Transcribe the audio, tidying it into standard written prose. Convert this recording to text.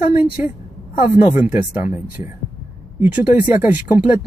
Testamencie, a w Nowym Testamencie. I czy to jest jakaś kompletnie